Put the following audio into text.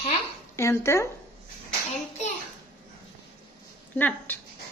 হ্যাঁ। এনতে? এনতে। নাট।